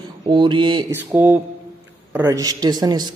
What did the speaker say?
और ये इसको रजिस्ट्रेशन।